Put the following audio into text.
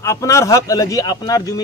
ᱟᱯᱱᱟᱨ ᱦᱚᱠ ᱞᱟᱹᱜᱤᱫ, ᱟᱯᱱᱟᱨ ᱡᱩᱢᱤ᱾